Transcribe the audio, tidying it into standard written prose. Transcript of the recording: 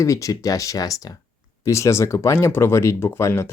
Відчуття щастя. Після закипання проваріть буквально.